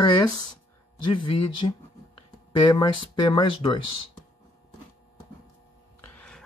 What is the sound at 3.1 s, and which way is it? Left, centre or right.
Speech, centre.